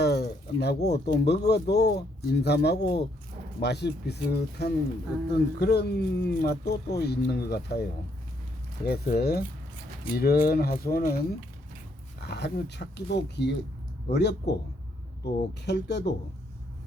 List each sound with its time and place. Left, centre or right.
0.0 s speech: left
12.2 s speech: left